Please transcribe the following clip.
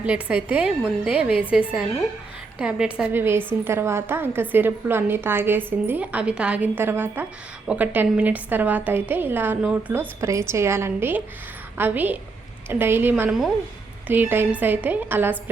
Tablets అయితే ముందే వేసేసాను. ట్యాబ్లెట్స్ అవి వేసిన తర్వాత ఇంకా సిరప్లు అన్నీ తాగేసింది. అవి తాగిన తర్వాత ఒక 10 మినిట్స్ తర్వాత అయితే ఇలా నోట్లో స్ప్రే చేయాలండి. అవి డైలీ మనము 3 టైమ్స్ అయితే అలా స్ప్రే.